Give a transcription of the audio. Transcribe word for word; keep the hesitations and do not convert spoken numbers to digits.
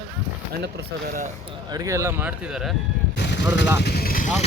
ಅನ್ನ ಪ್ರಸಾದ ಅಡುಗೆ ಎಲ್ಲ ಮಾಡ್ತಿದ್ದಾರೆ. ನೋಡಿದ್ರಲ್ಲ.